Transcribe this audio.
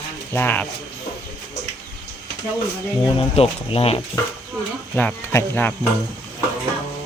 ลาบหมูน้ำตกกับลาบ ลาบไก่ ลาบหมู